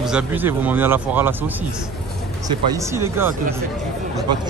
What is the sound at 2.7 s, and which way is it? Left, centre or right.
Speech, centre.